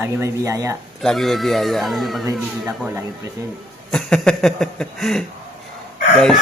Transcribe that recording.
Lagi may biyaya. Lagi may biyaya. Lalo na pag may bisita po, lagi present. Guys,